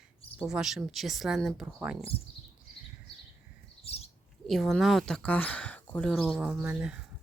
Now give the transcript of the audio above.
По вашим численним проханням. І вона отака кольорова в мене.